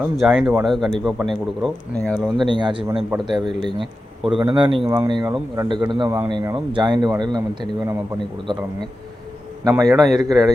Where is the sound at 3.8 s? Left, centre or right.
Centre.